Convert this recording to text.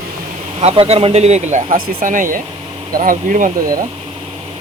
हा प्रकार मंडळी वेगळा आहे, हा शिसा नाही आहे, तर हा वीड म्हणतो त्याला.